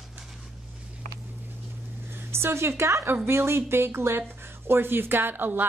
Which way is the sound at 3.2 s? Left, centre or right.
Right.